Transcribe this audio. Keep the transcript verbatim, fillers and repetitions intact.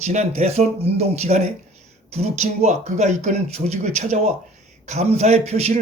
지난 대선 운동 기간에 드루킹과 그가 이끄는 조직을 찾아와 감사의 표시를.